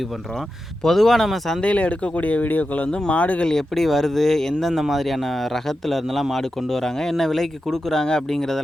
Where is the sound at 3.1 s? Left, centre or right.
Left.